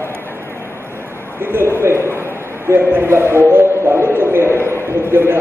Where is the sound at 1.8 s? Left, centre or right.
Right.